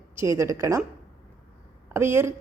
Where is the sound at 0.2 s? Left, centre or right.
Centre.